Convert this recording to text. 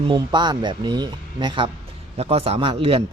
มุมป้านแบบนี้นะครับ แล้วก็สามารถเลื่อน